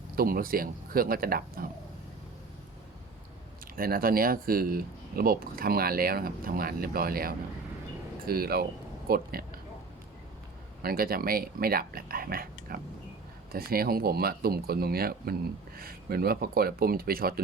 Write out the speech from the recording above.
ตุ่มลดเสียงเครื่องก็จะดับนะครับ แต่นะตอนนี้ก็คือระบบทำงานแล้วนะครับทำงานเรียบร้อยแล้วนะ คือเรากดเนี่ย มันก็จะไม่ดับแหละใช่ไหมครับ แต่ทีนี้ของผมอะตุ่มกดตรงเนี้ยมัน เหมือนว่าพอกดแล้วปุ๊บมันจะไปช็อต